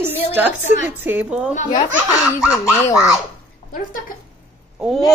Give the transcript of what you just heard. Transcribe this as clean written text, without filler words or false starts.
Stuck to the table. You have to kind of use your nail. What if the...